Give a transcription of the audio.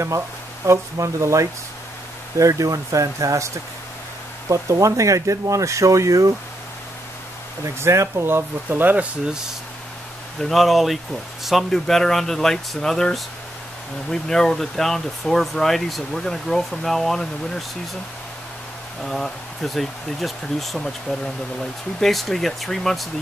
Them out from under the lights. They're doing fantastic. But the one thing I did want to show you an example of with the lettuces, they're not all equal. Some do better under the lights than others, and we've narrowed it down to 4 varieties that we're going to grow from now on in the winter season because they just produce so much better under the lights. We basically get 3 months of the